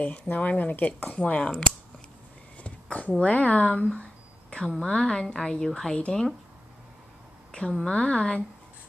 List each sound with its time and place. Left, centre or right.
0.0 s speech: left
2.6 s a sound: left
3.2 s speech: left
7.5 s speech: centre